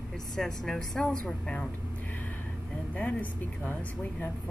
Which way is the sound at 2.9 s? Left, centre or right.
Left.